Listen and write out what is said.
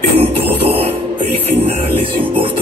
En todo, el final es importante.